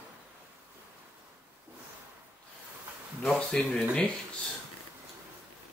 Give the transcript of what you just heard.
Noch sehen wir nichts.